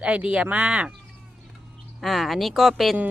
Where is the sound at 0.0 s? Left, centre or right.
Right.